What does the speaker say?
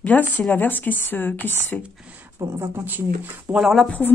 Bien, c'est l'inverse qui se fait. Bon, on va continuer. Bon, alors la provenance.